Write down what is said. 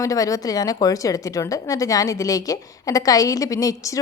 പരുവത്തിൽ ഞാൻ കുഴച്ചെടുത്തിട്ടുണ്ട്. എന്നിട്ട് ഞാൻ ഇതിലേക്ക് എന്റെ കയ്യിൽ പിന്നെ ഇച്ചിരി.